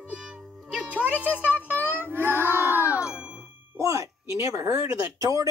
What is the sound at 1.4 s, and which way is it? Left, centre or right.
Music, left.